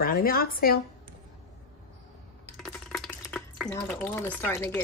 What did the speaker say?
Browning the oxtail. Now the oil is starting to get